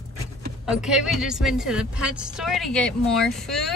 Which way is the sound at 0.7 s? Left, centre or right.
Centre.